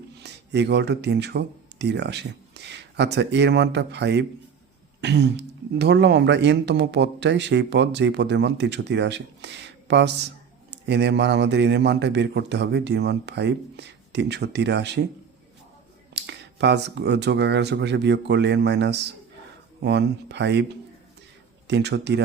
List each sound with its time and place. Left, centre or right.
0.2 s speech: right
16.1 s speech: right
21.7 s speech: right